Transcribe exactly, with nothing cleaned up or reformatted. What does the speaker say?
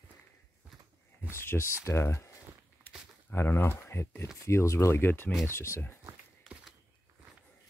It's just, uh, I don't know, it, it feels really good to me. It's just a